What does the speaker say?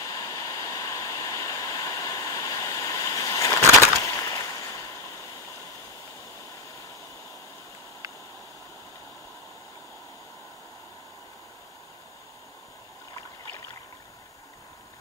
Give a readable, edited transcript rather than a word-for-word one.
(no speech)